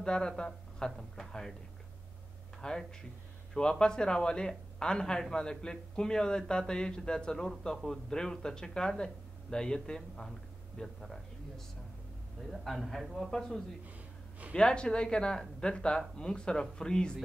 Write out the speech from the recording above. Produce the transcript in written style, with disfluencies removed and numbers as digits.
دا راته ختم کړه، hide یې کړه، hide شي. چې واپس یې راولې، unhide باندې کلیک، کوم یو دی تا ته یې چې دا څلور ته خو دریو ته چې کار دی، دا یې ته هم on بیرته راشي. صحیح ده، unhide واپس وځي. بیا چې دی که نه، دلته مونږ سره freeze.